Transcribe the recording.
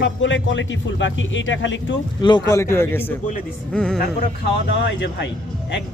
সবগুলোই quality full, বাকি এইটা খালি একটু Low quality হয়ে গেছে। আমি কিন্তু বলে দিছি। তারপরে খাওয়া দাওয়া এই যে ভাই।